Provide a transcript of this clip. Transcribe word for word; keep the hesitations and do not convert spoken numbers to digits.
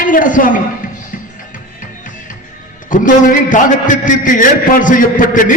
கூட சுவாமி. குண்டோதரனின் தாகத்தை தீர்க்க ஏற்பாடு செய்யப்பட்ட.